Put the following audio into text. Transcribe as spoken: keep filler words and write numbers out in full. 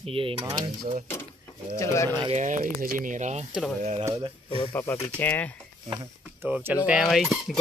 ये ईमान, चलो ईमान आ गया है भाई, सचिन ये रहा। चलो भाई। और पापा पीछे हैं। तो अब चलते हैं भाई।